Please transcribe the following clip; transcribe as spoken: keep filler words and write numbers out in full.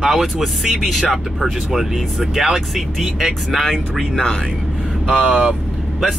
I went to a C B shop to purchase one of these, the Galaxy D X nine three nine. Uh, let's